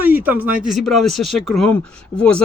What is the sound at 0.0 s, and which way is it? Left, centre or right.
Speech, centre.